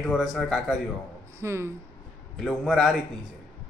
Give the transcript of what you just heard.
વર્ષના કાકા જેવા હું. એટલે ઉંમર આ રીતની છે.